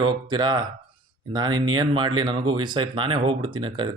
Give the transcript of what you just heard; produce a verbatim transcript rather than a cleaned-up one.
ಹೋಗ್ತೀರಾ? ನಾನು ಇನ್ನೇನು ಮಾಡಲಿ, ನನಗೂ ವಯಸ್ಸಾಯ್ತು, ನಾನೇ ಹೋಗ್ಬಿಡ್ತೀನಿ.